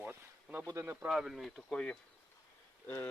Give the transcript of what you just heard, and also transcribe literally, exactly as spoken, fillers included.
От. Вона буде неправильною такої.